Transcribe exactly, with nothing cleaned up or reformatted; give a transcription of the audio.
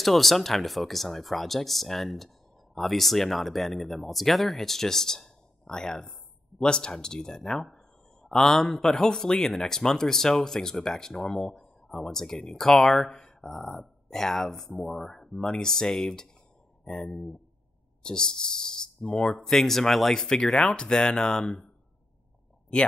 Still have some time to focus on my projects, and obviously I'm not abandoning them altogether. It's just I have less time to do that now. Um, but hopefully in the next month or so, things go back to normal. Uh, once I get a new car, uh, have more money saved, and just more things in my life figured out, then, um, yeah.